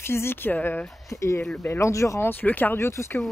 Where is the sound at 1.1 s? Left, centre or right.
Left.